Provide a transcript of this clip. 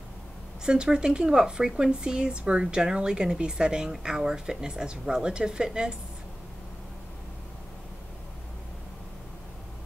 Since we're thinking about frequencies, we're generally going to be setting our fitness as relative fitness.